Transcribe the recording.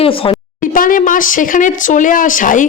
Phone. ইপানে মা সেখানে চলে আসায়।